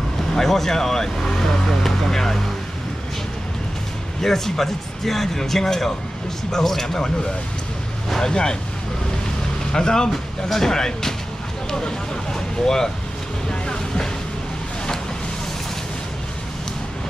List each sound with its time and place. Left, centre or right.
0.3 s speech: centre
4.2 s speech: centre
8.2 s speech: left
9.7 s speech: left
12.6 s speech: centre
13.5 s vehicle: left